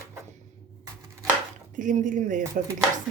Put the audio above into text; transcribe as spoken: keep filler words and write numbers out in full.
Dilim dilim de yapabilirsiniz.